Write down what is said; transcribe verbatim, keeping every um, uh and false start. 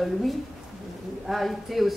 Louis a été aussi.